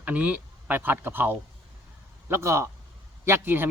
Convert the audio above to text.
อันนี้ไปผัดกะเพรา แล้วก็อยากกิ๋นแหม